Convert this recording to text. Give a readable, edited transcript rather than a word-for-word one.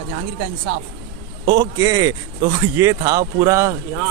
जहांगीर का इंसाफ। ओके, तो ये था पूरा।